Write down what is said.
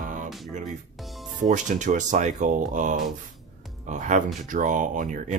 You're going to be forced into a cycle of having to draw on your